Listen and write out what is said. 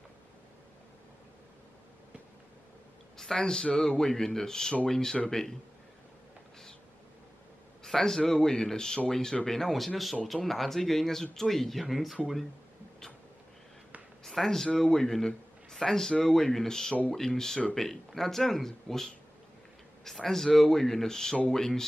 32位元的收音设备，32位元的收音设备。那我现在手中拿这个应该是最阳春，32位元的收音设备。那这样子，我32位元的收音。